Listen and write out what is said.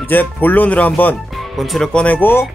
이제 본론으로 한번 본체를 꺼내고.